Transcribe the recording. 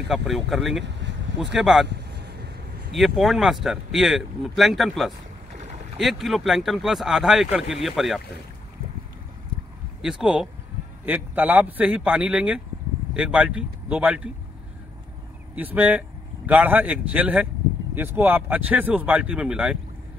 का प्रयोग कर लेंगे। उसके बाद ये पॉन्ड मास्टर, ये plankton plus, 1 kilo plankton plus आधा एकड़ के लिए पर्याप्त है। इसको एक तालाब से ही पानी लेंगे, एक बाल्टी, दो बाल्टी। इसमें गाढ़ा एक जेल है, इसको आप अच्छे से उस बाल्टी में मिलाएं।